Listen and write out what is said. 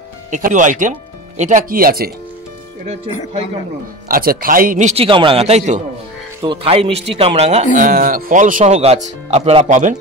এখানে আইটেম, এটা কি আছে? এটা হচ্ছে থাই কামরাঙা। আচ্ছা, থাই মিষ্টি কামরাঙা, তাই তো? তো থাই মিষ্টি কামরাঙা ফল সহ গাছ আপনারা পাবেন।